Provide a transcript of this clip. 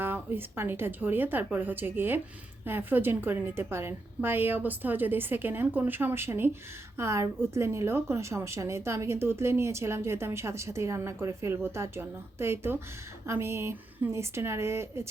ওই পানিটা ঝরিয়ে তারপরে হচ্ছে গিয়ে ফ্রোজেন করে নিতে পারেন, বা এই অবস্থাও যদি সেকে নেন কোনো সমস্যা নেই, আর উতলে নিলেও কোনো সমস্যা নেই। তো আমি কিন্তু উতলে নিয়েছিলাম, যেহেতু আমি সাথে সাথেই রান্না করে ফেলবো তার জন্য। তো এই তো আমি স্ট্রেনারে।